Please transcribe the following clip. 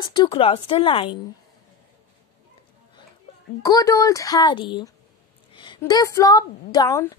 To cross the line. Good old Harry. They flopped down.